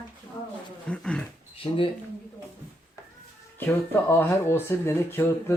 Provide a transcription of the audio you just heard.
Şimdi kağıtta aher olsa bile ne kağıtları.